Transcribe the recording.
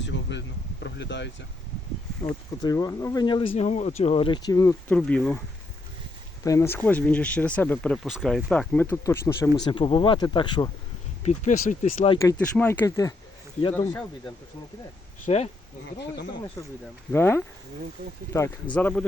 Його видно, проглядається. От його, ну, виняли з нього оцього реактивну турбіну. Та й насквозь він же через себе перепускає. Так, ми тут точно ще мусимо побувати, так що підписуйтесь, лайкайте, шмайкайте. Я думаю. Ще обійдемо, то що не кінець. Ще? З другої сторони ще обійдемо. Да? Він Так, зараз буде.